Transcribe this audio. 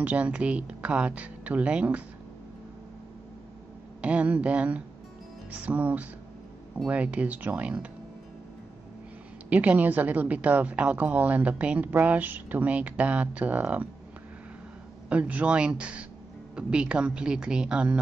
Gently cut to length and then smooth where it is joined. You can use a little bit of alcohol and a paintbrush to make that joint be completely.